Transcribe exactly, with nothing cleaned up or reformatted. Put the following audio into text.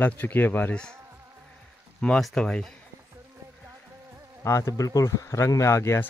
लग चुकी है बारिश, मस्त भाई। आज तो बिल्कुल रंग में आ गया।